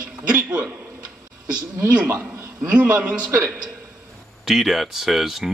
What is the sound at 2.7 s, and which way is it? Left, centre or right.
Speech, right.